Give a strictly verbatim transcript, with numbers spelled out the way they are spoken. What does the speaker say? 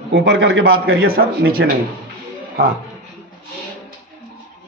ऊपर करके बात करिए सर, नीचे नहीं। हाँ।